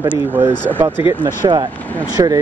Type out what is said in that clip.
Somebody was about to get in the shot. I'm sure they